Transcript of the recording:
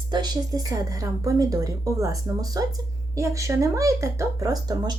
160 г помідорів у власному соці. Якщо не маєте, то просто можна.